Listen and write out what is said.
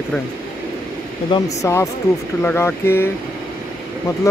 रहे हैं एकदम साफ टूफ्ट लगा के, मतलब।